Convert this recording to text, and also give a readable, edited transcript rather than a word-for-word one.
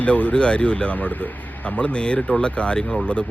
ഒരു കാര്യവുമില്ല നമ്മുടെ അടുത്ത്. നമ്മൾ നേരിട്ടുള്ള കാര്യങ്ങളുള്ളത്.